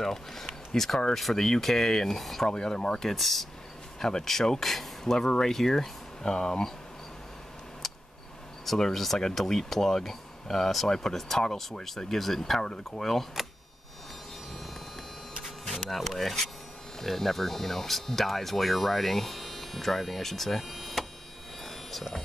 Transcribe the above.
So these cars for the UK and probably other markets have a choke lever right here. So there's just like a delete plug. So I put a toggle switch that gives it power to the coil. And that way it never, you know, dies while you're riding, driving, I should say. So.